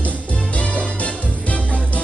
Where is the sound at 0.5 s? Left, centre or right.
Left.